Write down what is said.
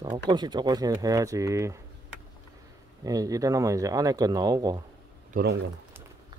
조금씩 조금씩 해야지. 예, 이래놓으면 이제 안에 거 나오고 더러운 건.